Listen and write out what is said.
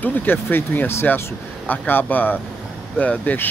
Tudo que é feito em excesso acaba deixando.